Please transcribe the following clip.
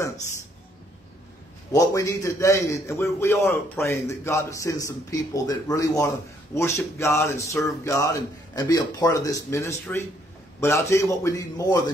What we need today, and we are praying that God sends some people that really want to worship God and serve God and be a part of this ministry. But I'll tell you what we need more than